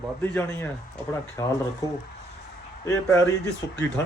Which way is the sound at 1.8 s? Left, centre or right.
Centre.